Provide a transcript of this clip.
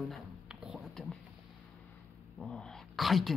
ね、こうやってもう回転。